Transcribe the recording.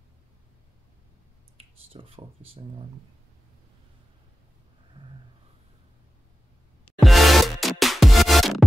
Still focusing on.